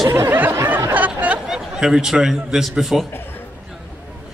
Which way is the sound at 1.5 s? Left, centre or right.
Centre.